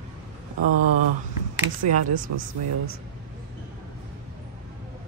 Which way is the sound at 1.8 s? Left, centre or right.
Right.